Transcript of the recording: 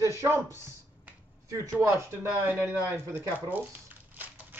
Deschamps, Future Watch to 999 for the Capitals.